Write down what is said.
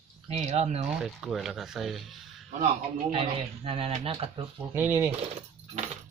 นี่อ้อมหนู ใส่กล้วยแล้วก็ใส่ มาน้องเอาหนู ไอ้ มาน้อง นั่นนั่นนั่นกระตุกปุ๊บ นี่นี่นี่